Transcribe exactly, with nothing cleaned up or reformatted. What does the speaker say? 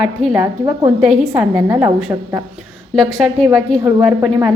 पाठीला किंवा कोणत्याही सांध्यांना लावू शकता. लक्षात ठेवा की हळुवारपणे.